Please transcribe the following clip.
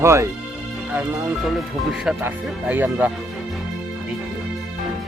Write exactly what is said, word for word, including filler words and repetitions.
হয়। আর অঞ্চলে ভবিষ্যৎ আছে, তাই আমরা দিচ্ছি।